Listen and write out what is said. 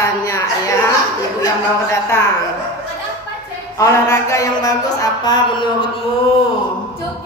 Tanya ya, ibu yang baru datang. Olahraga yang bagus apa menurutmu?